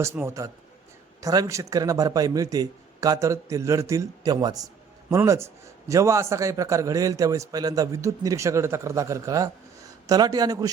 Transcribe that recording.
भस्म होतात. ठराविक शेतकऱ्यांना भरपाई मिळते का तर ते लढतील तेव्हाच. म्हणूनच जेव्हा असा काही प्रकार घडेल त्यावेळेस पहिल्यांदा विद्युत निरीक्षकाकडे तक्रार दाखल करा. तलाठी आणि कृषी.